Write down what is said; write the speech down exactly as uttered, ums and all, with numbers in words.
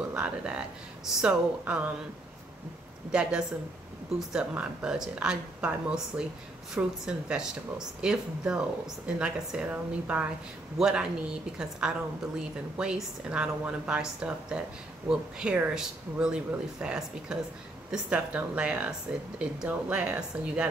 A lot of that. So um, that doesn't boost up my budget. I buy mostly fruits and vegetables, if those. And like I said, I only buy what I need because I don't believe in waste, and I don't want to buy stuff that will perish really, really fast, because this stuff don't last. It, it don't last, and you got